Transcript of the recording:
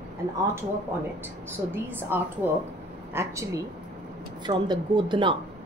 An artwork on it. So these artwork actually from the Godna.